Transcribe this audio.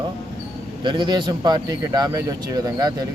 తెలుగుదేశం పార్టీకి డ్యామేజ్ వచ్చే విధంగా.